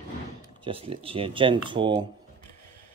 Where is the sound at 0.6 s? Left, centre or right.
Right.